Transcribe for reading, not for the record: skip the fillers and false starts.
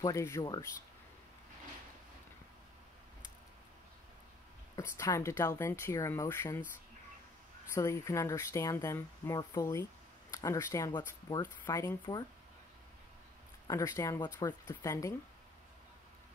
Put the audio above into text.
What is yours? It's time to delve into your emotions so that you can understand them more fully, understand what's worth fighting for, understand what's worth defending.